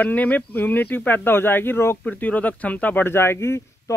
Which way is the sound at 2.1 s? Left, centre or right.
Left.